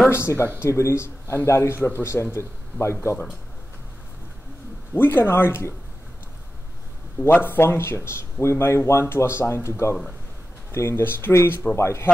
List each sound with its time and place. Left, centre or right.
0.1 s speech: left
4.9 s speech: left
7.2 s speech: left
11.7 s speech: left